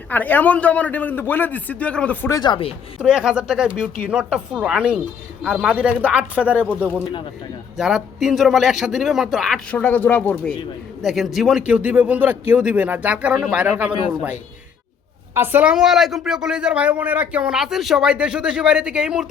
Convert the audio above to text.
আর এমন জমানো ডিম কিন্তু বলে দিচ্ছি, দু একের মধ্যে ফুটে যাবে। তো 1000 টাকায় বিউটি নটটা ফুল রানিং, আর মাদিরা কিন্তু 8 ফেদারের মধ্যে বন্ধু। 3000 টাকা। যারা 3 জোড়া মাল একসাথে নেবে মাত্র 800 টাকা জোড়া পড়বে। দেখেন জীবন কেউ দিবে বন্ধুরা, কেউ দিবে না, যার কারণে ভাইরাল কামের রোল ভাই। আসসালামু আলাইকুম প্রিয় কলেজের ভাই বোনেরা, কেমন আছেন সবাই? দেশ ও দেশের বাইরে থেকে এই মুহূর্তে।